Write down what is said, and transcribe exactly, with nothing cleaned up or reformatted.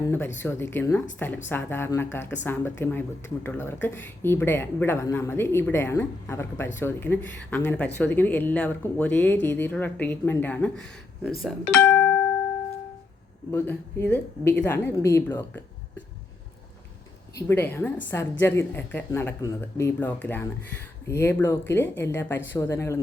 കണ്ണ് പരിശോധിക്കുന്ന സ്ഥലം. സാധാരണക്കാർക്ക്, സാമ്പത്തികമായി ബുദ്ധിമുട്ടുള്ളവർക്ക് ഇവിടെ ഇവിടെ വന്നാൽ മതി. ഇവിടെയാണ് അവർക്ക് പരിശോധിക്കുന്നത്. അങ്ങനെ പരിശോധിക്കുന്ന എല്ലാവർക്കും ഒരേ രീതിയിലുള്ള ട്രീറ്റ്മെൻറ്റാണ്. ഇത് ഇതാണ് ബി ബ്ലോക്ക്. ഇവിടെയാണ് സർജറി ഒക്കെ നടക്കുന്നത്, ബി ബ്ലോക്കിലാണ്. എ ബ്ലോക്കിൽ എല്ലാ പരിശോധനകളും.